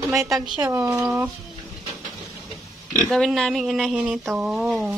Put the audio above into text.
May tag siya, oh. Gagawin namin inahin ito.